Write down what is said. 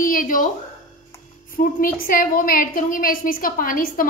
ये जो fruit mix है वो मैं ऐड करूंगी। मैं इसमें इसका पानी इस्तेमाल।